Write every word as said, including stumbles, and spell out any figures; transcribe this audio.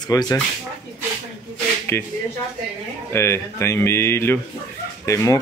Coisas, é? Que... É, tem milho, tem.